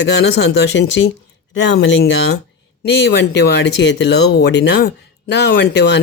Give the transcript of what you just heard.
గానో సంతోషించి, రామలింగ, నీ వంటి వాడి చేతిలో ఓడినా నా వంటి వాని